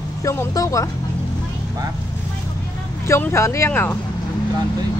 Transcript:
ជុំមុំទូកហ៎? បាទ។ ជុំច្រើនជាងហ៎? ច្រើនពេក។